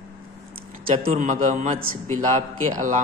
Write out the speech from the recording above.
चतुर मगरमच्छ विलाप के।